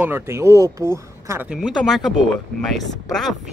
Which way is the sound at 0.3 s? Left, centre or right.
Right.